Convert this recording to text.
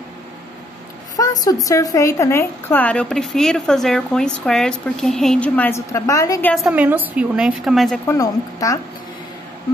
Fácil de ser feita, né? Claro, eu prefiro fazer com squares porque rende mais o trabalho e gasta menos fio, né? Fica mais econômico, tá?